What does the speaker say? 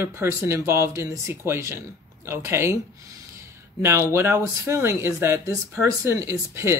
Person involved in this equation, okay? Now, what I was feeling is that this person is pissed.